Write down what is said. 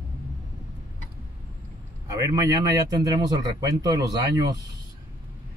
A ver, mañana ya tendremos el recuento de los daños.